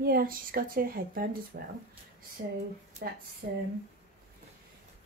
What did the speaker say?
Yeah, she's got her headband as well. So that's.